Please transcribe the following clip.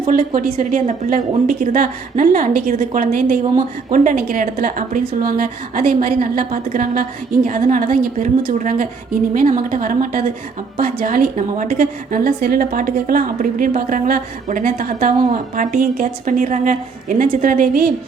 Full கோட்டீஸ்வரடி அந்த பிள்ளை ஒண்டிக்கிறதா நல்லா அண்டிக்கிறது, குழந்தையும் தெய்வமும் கொண்டு அணைக்கிற இடத்துல அப்படின்னு சொல்லுவாங்க. அதே மாதிரி நல்லா பார்த்துக்கிறாங்களா இங்கே, அதனால தான் இங்கே பெருமிச்சு விட்றாங்க. இனிமேல் நம்மக்கிட்ட வரமாட்டாது, அப்பா ஜாலி, நம்ம வாட்டுக்கு நல்லா செல்லில் பாட்டு கேட்கலாம் அப்படி இப்படின்னு பார்க்குறாங்களா. உடனே தாத்தாவும் பாட்டியும் கேட்ச் பண்ணிடுறாங்க. என்ன சித்ராதேவி,